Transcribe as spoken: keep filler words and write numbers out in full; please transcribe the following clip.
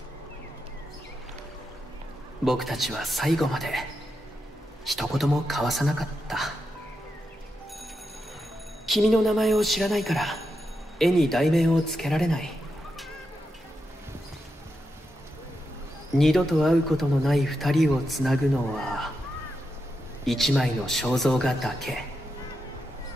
僕たちは最後まで一言も交わさなかった。君の名前を知らないから絵に題名をつけられない。二度と会うことのない二人をつなぐのは一枚の肖像画だけ。